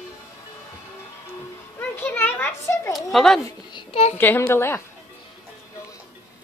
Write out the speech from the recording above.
Mom, can I watch the video? Hold on. Get him to laugh.